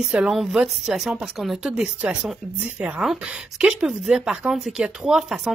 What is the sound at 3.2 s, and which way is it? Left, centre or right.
Speech, right.